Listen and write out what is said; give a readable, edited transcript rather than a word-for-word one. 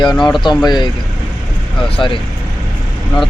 195, sorry.